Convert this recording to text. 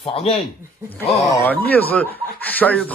方便。哦，你是说一。